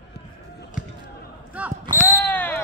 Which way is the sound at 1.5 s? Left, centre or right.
Centre.